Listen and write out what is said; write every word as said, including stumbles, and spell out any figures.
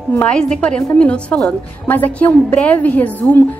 Mais de quarenta minutos falando, mas aqui é um breve resumo.